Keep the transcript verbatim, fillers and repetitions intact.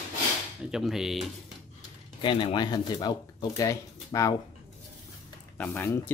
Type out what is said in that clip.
Nói chung thì cây này ngoại hình thì bao ok, bao tầm khoảng.